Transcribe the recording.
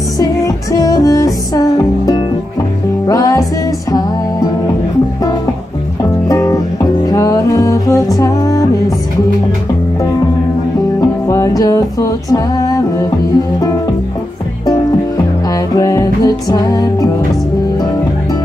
Sing till the sun rises high. Carnival time is here, wonderful time of year. And when the time draws near.